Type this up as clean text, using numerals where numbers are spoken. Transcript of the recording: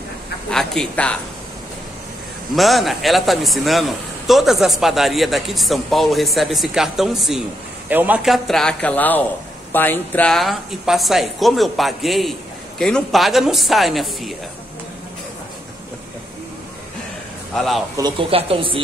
Aqui, tá. Mana, ela tá me ensinando. Todas as padarias daqui de São Paulo recebem esse cartãozinho. É uma catraca lá, ó, pra entrar e pra sair. Como eu paguei, quem não paga não sai, minha filha. Olha lá, ó, colocou o cartãozinho.